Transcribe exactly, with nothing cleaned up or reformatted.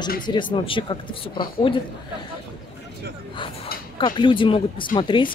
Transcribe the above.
Интересно вообще, как это все проходит. Как люди могут посмотреть.